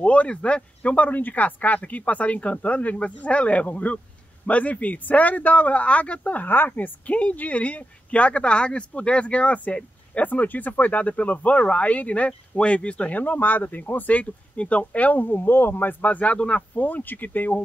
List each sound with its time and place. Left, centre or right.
0.0 s speech: left
13.2 s speech: left
16.7 s speech: left